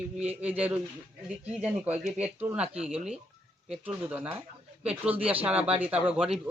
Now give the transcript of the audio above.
এই যে কি জানি কয় কি পেট্রোল না কি এগুলি, পেট্রোল বোধ না, পেট্রোল দিয়ে সারা বাড়ি, তারপর ঘরে।